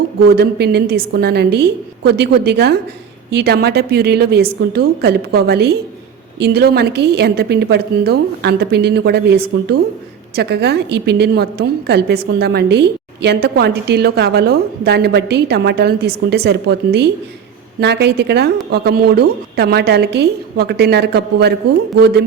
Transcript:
గోధుమ పిండిని తీసుకున్నానండి. కొద్ది కొద్దిగా ఈ టమాటా ప్యూరీలో వేసుకుంటూ కలుపుకోవాలి. ఇందులో మనకి ఎంత పిండి పడుతుందో అంత పిండిని కూడా వేసుకుంటూ చక్కగా ఈ పిండిని మొత్తం కలిపేసుకుందామండి. ఎంత క్వాంటిటీలో కావాలో దాన్ని బట్టి టమాటాలను తీసుకుంటే సరిపోతుంది. నాకైతే ఇక్కడ ఒక 3 టమాటాలకి 1.5 కప్పు వరకు గోధుమ